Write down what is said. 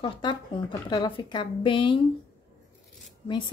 Cortar a ponta pra ela ficar bem, bem